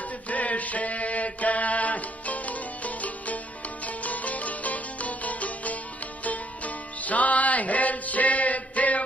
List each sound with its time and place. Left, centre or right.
0.3 s mantra: left
3.8 s music: left